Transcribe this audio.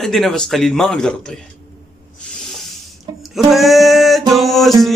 عندي نفس قليل ما أقدر اطيح. ري دو سي.